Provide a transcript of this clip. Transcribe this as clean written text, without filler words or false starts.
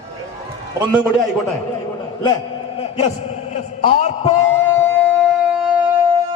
ഒന്നും കൂടി ആയിക്കോട്ടെ അല്ലേ? യെസ്. ആർപ്പോ.